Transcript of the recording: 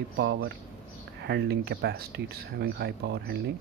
Power handling capacity. It's having high power handling.